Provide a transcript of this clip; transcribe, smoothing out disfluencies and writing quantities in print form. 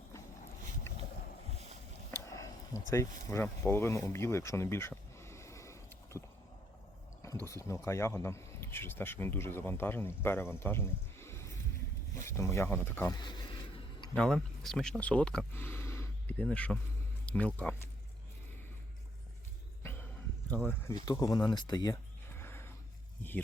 Цей вже половину об'їли, якщо не більше. Тут досить мілка ягода, через те, що він дуже завантажений, перевантажений. Ось тому ягода така. Але смачна, солодка. Єдине, що мілка. Але від того вона не стає гіршою.